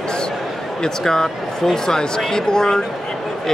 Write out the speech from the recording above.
It's got full-size keyboard.